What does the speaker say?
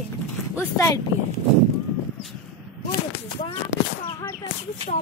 उस साइड भी है। वो देखिए वहाँ पे पहाड़ पे।